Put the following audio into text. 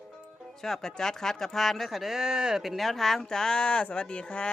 ชอบกระจัดคัดกระพานด้วยค่ะเด้อเป็นแนวทางจ้า สวัสดีค่ะ